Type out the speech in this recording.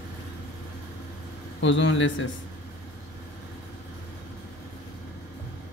Ozonolysis.